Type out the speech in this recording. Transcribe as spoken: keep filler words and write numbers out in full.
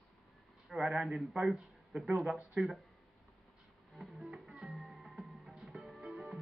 Had hand in both the build-ups to that.